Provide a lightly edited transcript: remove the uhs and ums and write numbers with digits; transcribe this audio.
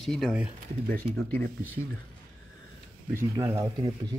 Piscina, vea, el vecino tiene piscina. El vecino al lado tiene piscina.